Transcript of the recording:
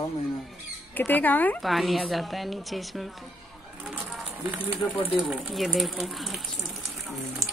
कितने का है? पानी आ जाता है नीचे इसमें। 20 litre per day वो। ये देखो। अच्छा।